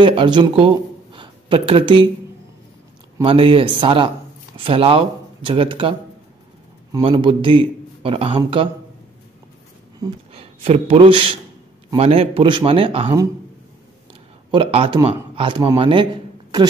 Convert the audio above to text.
अर्जुन को प्रकृति माने ये सारा फैलाव जगत का, मन बुद्धि और अहम का, फिर पुरुष माने अहम, और आत्मा, आत्मा माने कृष्ण।